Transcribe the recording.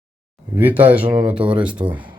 Вітаю, шановне товариство.